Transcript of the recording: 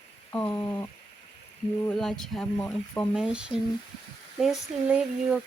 or you would like to have more information, please leave your